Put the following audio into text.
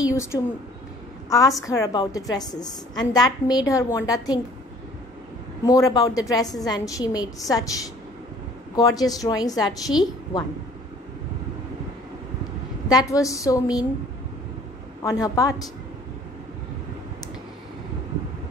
Used to ask her about the dresses, and that made her Wanda think more about the dresses, and she made such gorgeous drawings that she won. That was so mean on her part.